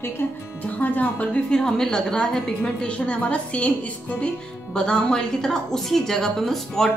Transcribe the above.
ठीक है, जहाँ जहाँ पर भी फिर हमें लग रहा है पिगमेंटेशन है हमारा, सेम इसको भी बादाम ऑयल की तरह उसी जगह पे मतलब स्पॉट।